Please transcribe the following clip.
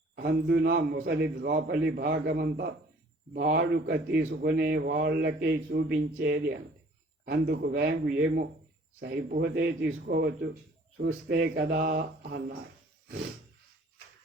అందున ముసలిది లోపలి భాగమంతా బాడుక తీసుకునే వాళ్ళకే చూపించేది అంది. అందుకు వ్యాంగు ఏమో సరిపోతే తీసుకోవచ్చు, చూస్తే కదా అన్నారు.